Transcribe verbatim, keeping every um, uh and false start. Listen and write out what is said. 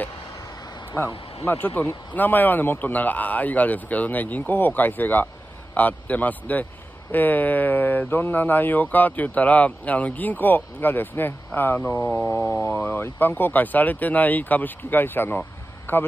まあ、まあちょっと名前はね、もっと長いがですけどね、銀行法改正があってます。で、えー、どんな内容かと言ったら、あの銀行がですね、あのー、一般公開されてない株式会社の株